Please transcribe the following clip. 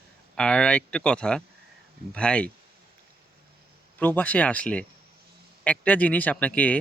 আর একটা কথা ভাই, প্রবাসে আসলে একটা জিনিস আপনাকে